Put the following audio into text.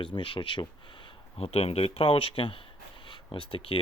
Змішувачів готуємо до відправочки. Ось такі.